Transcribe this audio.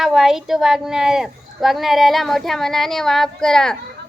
वाईट वागणाऱ्याला मोठ्या मनाने माफ करा.